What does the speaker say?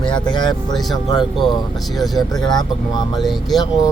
May ate kaya pala isang car ko. Kasi siyempre kailangan pag mamamalengke ako,